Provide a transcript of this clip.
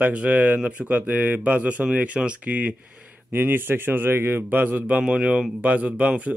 Także na przykład bardzo szanuję książki, nie niszczę książek, bardzo dbam o nią, bardzo dbam.